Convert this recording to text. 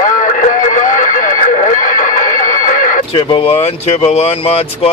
111, 111, Mod Squad.